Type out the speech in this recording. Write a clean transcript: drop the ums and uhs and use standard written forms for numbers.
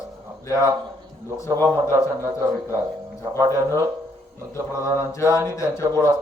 आपल्या लोकसभा मतदारसंघाचा विकास झपाट्यानं पंतप्रधानांच्या आणि त्यांच्याबरोबर.